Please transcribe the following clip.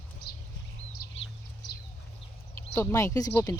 ต้นไม้คือสิบ่เป็น